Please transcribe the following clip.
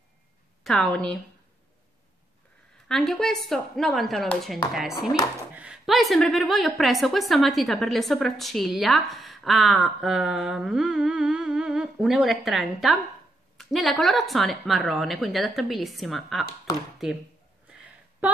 Tawny. Anche questo 99 centesimi. Poi sempre per voi ho preso questa matita per le sopracciglia a 1,30 € nella colorazione marrone, quindi adattabilissima a tutti.